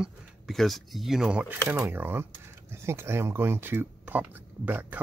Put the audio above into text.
Because you know what channel you're on. I think I am going to pop the back cover.